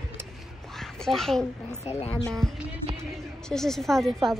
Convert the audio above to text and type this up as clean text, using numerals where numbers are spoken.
الحين مع السلامة. شوف شوف، فاضي فاضي.